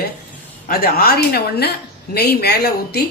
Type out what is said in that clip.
அது ஆறின உடனே நெய் மேலே ஊற்றி.